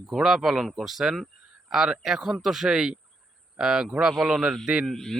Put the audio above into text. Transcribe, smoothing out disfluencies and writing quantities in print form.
ঘোড়া পালন করছেন। আর এখন তো সেই ঘোড়া পালনের দিন।